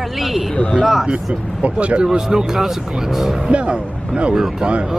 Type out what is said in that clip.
Lost. But there was no consequence. No, no, we were fine.